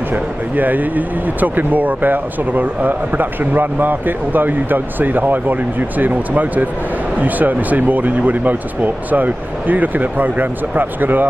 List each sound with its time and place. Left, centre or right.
0.1 s speech: right